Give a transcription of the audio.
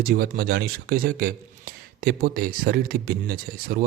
જીવાત્મા જાણી શકે છે કે તે પોતે શરીરથી ભિન્ન છે. શરૂઆત.